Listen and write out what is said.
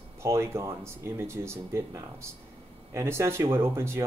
polygons, images, and bitmaps. And essentially what OpenGL